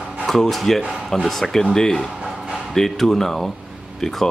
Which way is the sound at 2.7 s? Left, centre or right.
Centre.